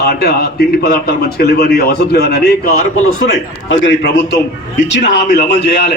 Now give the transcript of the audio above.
అంటే ఆ తిండి పదార్థాలు మంచిగా లేవని, వసతులు లేవని అనేక ఆరోపణలు వస్తున్నాయి. అందుకని ప్రభుత్వం ఇచ్చిన హామీలు అమలు చేయాలి.